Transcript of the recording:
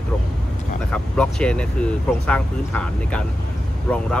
ตรงนะครับบล็อกเชนเนี่ยคือโครงสร้างพื้นฐานในการ รองรับ